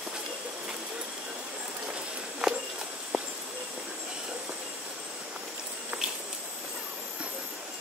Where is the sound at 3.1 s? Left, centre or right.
Centre.